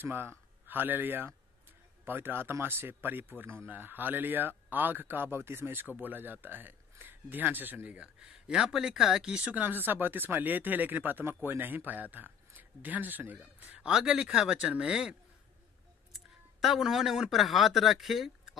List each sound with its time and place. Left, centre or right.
0.0 s a man's voice: right
5.9 s a man's voice: right
8.0 s speech: centre
9.7 s a man's voice: right
13.7 s speech: centre
16.6 s speech: centre